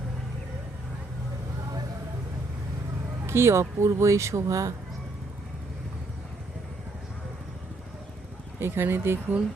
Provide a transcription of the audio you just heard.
কি অপূর্ব এই শোভা। এখানে দেখুন।